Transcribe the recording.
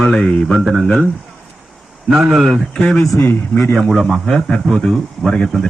மாலை வந்தனங்கள். நாங்கள் KVC media மூலமாக தற்போது வருகை தந்த.